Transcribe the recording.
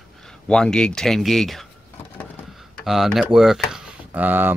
1 gig, 10 gig network.